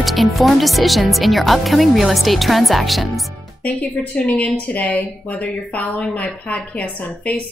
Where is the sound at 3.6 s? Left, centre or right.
Centre.